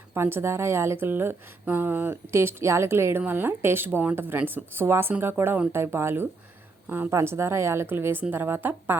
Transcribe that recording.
పంచదార యాలకులు టేస్ట్, యాలకులు వేయడం వలన టేస్ట్ బాగుంటుంది ఫ్రెండ్స్. సువాసనగా కూడా ఉంటాయి పాలు. పంచదార యాలకులు వేసిన తర్వాత.